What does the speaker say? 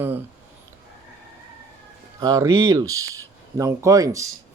Reels ng coins.